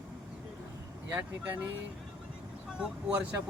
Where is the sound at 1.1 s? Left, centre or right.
Centre.